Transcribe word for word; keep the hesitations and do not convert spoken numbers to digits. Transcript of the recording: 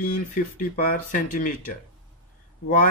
fifty per centimeter.